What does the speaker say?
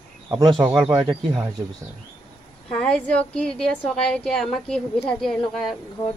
আপোনাৰ চৰকাৰৰ পৰা এতিয়া কি সাহায্য বিচাৰে? সাহায্য কি দিয়ে চৰকাৰে, এতিয়া আমাক কি সুবিধা দিয়ে এনেকুৱা ঘৰ।